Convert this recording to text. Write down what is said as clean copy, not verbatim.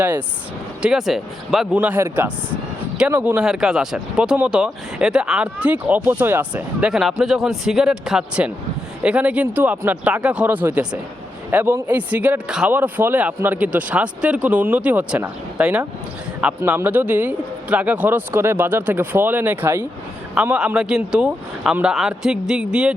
জায়েজ, ঠিক আছে, বা গুনাহের কাজ। কেন গুনাহের কাজ আসেন? প্রথমত এতে আর্থিক অপচয় আছে। দেখেন, আপনি যখন সিগারেট খাচ্ছেন, এখানে কিন্তু আপনার টাকা খরচ হইতেছে এবং এই সিগারেট খাওয়ার ফলে আপনার কিন্তু স্বাস্থ্যের কোনো উন্নতি হচ্ছে না, তাই না? আমরা যদি টাকা খরচ করে বাজার থেকে ফল এনে খাই, আমরা কিন্তু আর্থিক দিক দিয়ে।